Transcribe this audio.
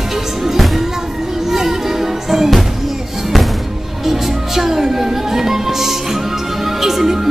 Isn't it lovely, ladies? Oh, yes, Ford. It's charming, enchanting. Isn't it?